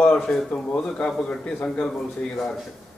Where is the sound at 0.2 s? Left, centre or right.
Centre.